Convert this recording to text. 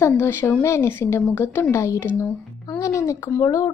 സന്തോഷവും മാനസിന്റെ മുഖത്തുണ്ടായിരുന്നു. അങ്ങനെ നിൽക്കുമ്പോൾ.